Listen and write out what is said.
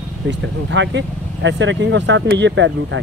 तो इस तरह से उठा के ऐसे रखेंगे और साथ में ये पैर भी उठाएंगे।